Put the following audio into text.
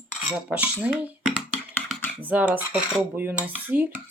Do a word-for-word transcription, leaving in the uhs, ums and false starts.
Запашний. Зараз попробую на сіль.